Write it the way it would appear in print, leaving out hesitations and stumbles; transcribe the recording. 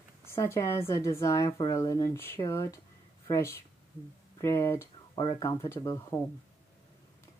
such as a desire for a linen shirt, fresh bread, or a comfortable home.